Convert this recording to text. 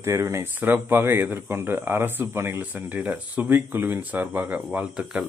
தேர்வினை சிறப்பாக எதிர்கொண்டு அரசு பணியில் சென்றிட சுபி குழுவின் சார்பாக வாழ்த்துக்கள்.